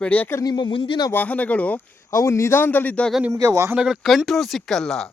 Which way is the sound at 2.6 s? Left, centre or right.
Left.